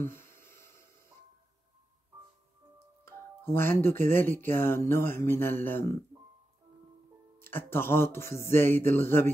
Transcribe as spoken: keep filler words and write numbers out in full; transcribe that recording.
هو عنده كذلك نوع من التعاطف الزايد الغبي.